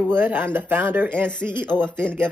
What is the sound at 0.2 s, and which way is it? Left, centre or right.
Speech, right.